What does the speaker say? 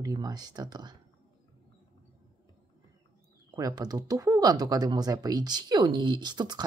りましたと。これやっぱドット方眼とかでもさ、やっぱ1行に1つ。